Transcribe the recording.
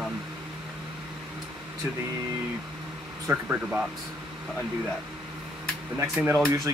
To the circuit breaker box to undo that. The next thing that I'll usually